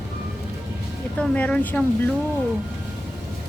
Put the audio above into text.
Ito, meron siyang blue.